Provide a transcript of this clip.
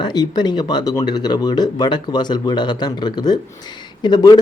இப்போ நீங்கள் பார்த்து கொண்டிருக்கிற வீடு வடக்கு வாசல் வீடாகத்தான் இருக்குது. இந்த வீடு.